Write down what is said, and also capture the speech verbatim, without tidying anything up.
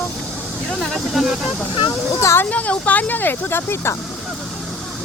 오빠 안녕해, 오빠 안녕해. 저기 앞에 있다.